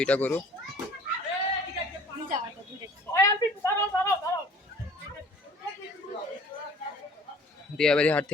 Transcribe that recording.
দুইটা গরু। দিয়াবাড়ি হাট।